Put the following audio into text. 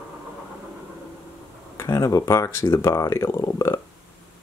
Kind of epoxy the body a little bit.